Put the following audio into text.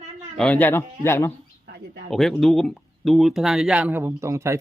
เออ ยากเนาะ ยากเนาะ โอเค ดูท่าทางจะยากนะครับผม ต้องใช้